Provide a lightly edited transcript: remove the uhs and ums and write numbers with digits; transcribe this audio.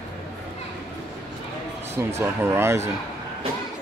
This one's a Horizon.